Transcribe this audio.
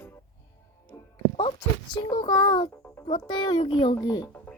제 친구가 왔대요. 여기, 여기.